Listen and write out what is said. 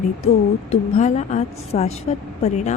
आणि तो तुम्हाला आज शाश्वत परिणाम.